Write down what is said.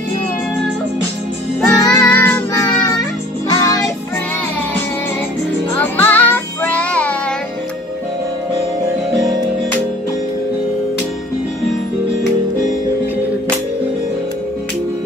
Mama, my friend, oh, my friend.